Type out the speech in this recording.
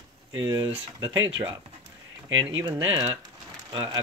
is the paint job. And even that, I